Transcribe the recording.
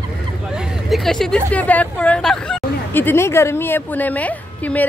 ती कशी दिसते बॅग पुढे टाकून. इतनी गर्मी है पुणे में कि मेरे.